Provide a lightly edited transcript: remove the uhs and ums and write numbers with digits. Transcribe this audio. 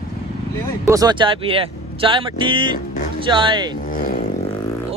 दोस्तों चाय पी है, चाय मट्टी चाय।